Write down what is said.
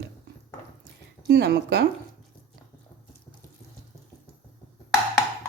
ഇനി നമുക്ക്